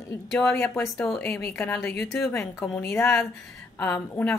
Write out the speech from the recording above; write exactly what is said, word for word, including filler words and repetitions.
Yo había puesto en mi canal de YouTube, en comunidad, um, una